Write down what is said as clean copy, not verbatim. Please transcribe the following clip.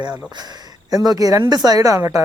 അറിയാമല്ലോ. എന്ന് നോക്കി രണ്ട് സൈഡാണ് കേട്ടോ.